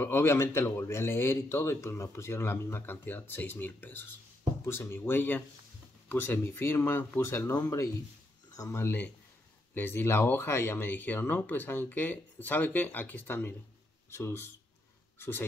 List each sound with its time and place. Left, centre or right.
0.0 s speech: left
8.5 s speech: left